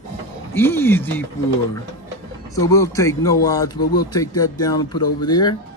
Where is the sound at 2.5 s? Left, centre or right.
Centre.